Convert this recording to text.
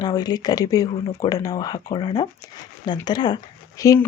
ನಾವು ಇಲ್ಲಿ ಕರಿಬೇವನ್ನು ಕೂಡ ನಾವು ಹಾಕ್ಕೊಳ್ಳೋಣ. ನಂತರ ಹಿಂಗು.